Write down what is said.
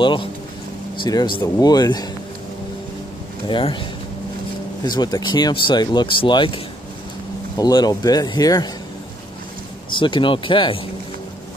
Little. See, there's the wood there. This is what the campsite looks like a little bit here. It's looking okay.